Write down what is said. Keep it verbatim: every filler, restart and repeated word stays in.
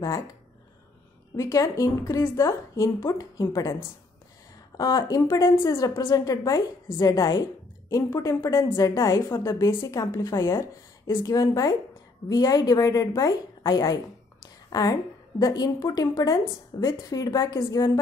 Back, we can increase the input impedance. Uh, impedance is represented by Z I. Input impedance Z I for the basic amplifier is given by V I divided by I I, and the input impedance with feedback is given by